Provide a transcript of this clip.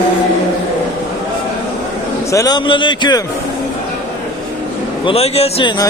Selamünaleyküm. Kolay gelsin.